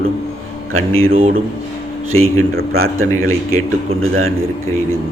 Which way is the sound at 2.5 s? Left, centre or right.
Right.